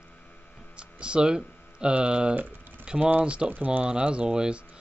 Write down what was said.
So commands.command, as always.